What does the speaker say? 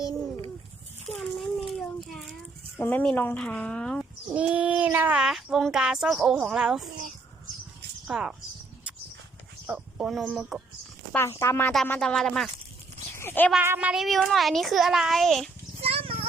ยังไม่มีรองเท้า หนูไม่มีรองเท้า นี่นะคะ วงการส้มโอของเรา ก็ โอโนโมโกะไปตามมาตามมาตามมาตามมา เอวามารีวิวหน่อย อันนี้คืออะไร ส้มโอ